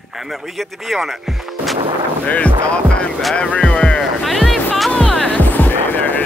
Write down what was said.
And that we get to be on it. There's dolphins everywhere. Why do they follow us? Hey there.